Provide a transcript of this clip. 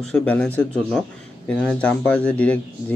অবশ্যই ব্যালেন্সের জন্য এখানে জাম্পার যে ডিরেক্ট।